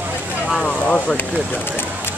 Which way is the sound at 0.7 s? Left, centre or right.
Left.